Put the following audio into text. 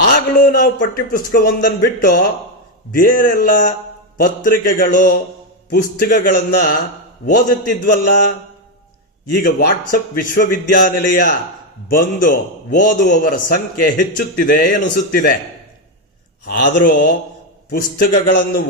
ಆಗಲೂ ನಾವು ಪಠ್ಯಪುಸ್ತಕವೊಂದನ್ನು ಬಿಟ್ಟು ಬೇರೆಲ್ಲ ಪತ್ರಿಕೆಗಳು, ಪುಸ್ತಕಗಳನ್ನು ಓದುತ್ತಿದ್ವಲ್ಲ. ಈಗ ವಾಟ್ಸಪ್ ವಿಶ್ವವಿದ್ಯಾನಿಲಯ ಬಂದು ಓದುವವರ ಸಂಖ್ಯೆ ಹೆಚ್ಚುತ್ತಿದೆ ಎನಿಸುತ್ತಿದೆ. ಆದರೂ ಪುಸ್ತಕಗಳನ್ನು.